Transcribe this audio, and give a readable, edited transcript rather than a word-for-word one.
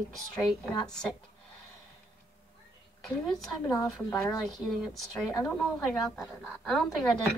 Straight, I got sick. Can you get salmonella from butter, like eating it straight? I don't know if I got that or not. I don't think I did.